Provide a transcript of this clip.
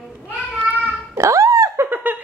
Oh!